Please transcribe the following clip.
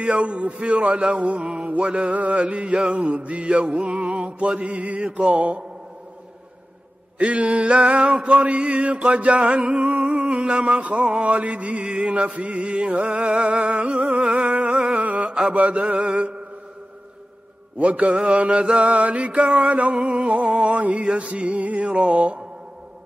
ليغفر لهم ولا ليهديهم طريقا إلا طريق جهنم خالدين فيها أبدا وكان ذلك على الله يسيرا.